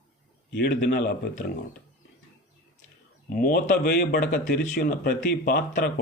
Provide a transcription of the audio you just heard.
7 దినాలు అపవిత్రంగా ఉంటుంది. మూత వేయబడక తెరిచి ఉన్న ప్రతి పాత్ర.